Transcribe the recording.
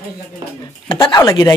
Tanaw lagi dai.